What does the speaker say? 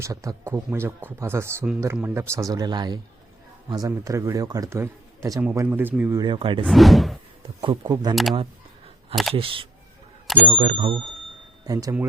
शकता, खूप म्हणजे खूप असा सुंदर मंडप सजवलेला आहे. माझा मित्र व्हिडिओ काढतोय, त्याच्या मोबाईलमध्येच मी व्हिडिओ काढत. तर खूप खूप धन्यवाद आशिष ब्लॉगर भाऊ, त्यांच्यामुळे.